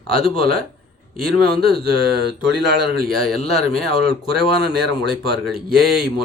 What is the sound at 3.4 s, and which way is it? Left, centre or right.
Speech, left.